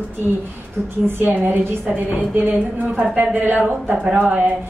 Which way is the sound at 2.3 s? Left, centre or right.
Right.